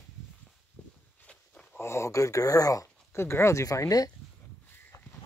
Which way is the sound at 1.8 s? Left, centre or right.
Left.